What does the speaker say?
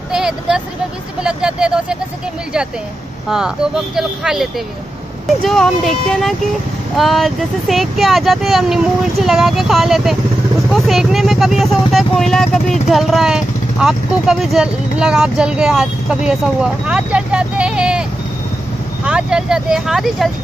हैं तो 10 रुपये 20 रुपये लग जाते हैं, तो सेके सेके मिल जाते हैं। हाँ। तो वो चलो खा लेते हैं। जो हम देखते हैं ना कि जैसे सेक के आ जाते हैं, हम नींबू मिर्ची लगा के खा लेते हैं, उसको सेकने में कभी ऐसा होता है कोयला कभी जल रहा है, आपको कभी जल लगा, आप जल गए हाथ, कभी ऐसा हुआ? हाथ जल जाते हैं, हाथ जल जाते हैं, हाथ ही जल।